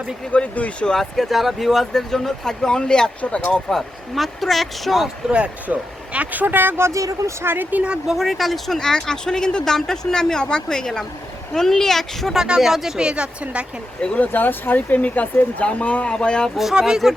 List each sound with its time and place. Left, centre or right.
0.3 s speech: left
0.9 s speech: centre
3.2 s speech: left
3.5 s speech: centre
5.3 s a woman's voice: right
6.1 s speech: right
6.8 s speech: right
7.4 s speech: right
8.0 s speech: centre
12.4 s speech: centre
13.0 s a woman's voice: centre
14.2 s speech: left; by 16.5 s centre
16.7 s speech: centre